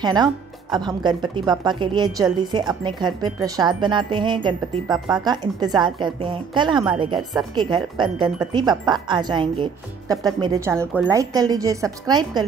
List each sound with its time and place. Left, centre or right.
0.0 s speech: centre
4.8 s speech: centre
5.1 s speech: centre